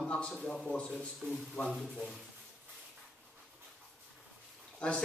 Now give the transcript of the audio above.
Acts of the Apostles 2:1-4. I